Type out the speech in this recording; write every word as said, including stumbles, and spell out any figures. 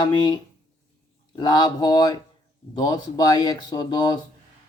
আমি লাভ হয় দশ বাই একশো দশ।